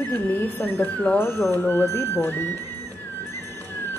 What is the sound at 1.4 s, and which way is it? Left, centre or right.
Speech, left.